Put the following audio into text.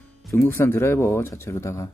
중국산 드라이버 자체로다가.